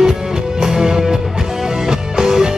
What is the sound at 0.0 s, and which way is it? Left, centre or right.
Music, centre.